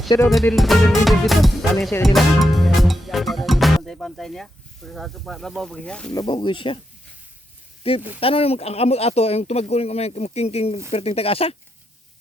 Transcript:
Siya daw na dito. Ano sila sila? Pantay-pantay niya. Pero sa ato pa, labaw ba siya? Labaw gyud siya. Di tanong mo ang amot ato ang tumagkuning may kingking perting tag-asa.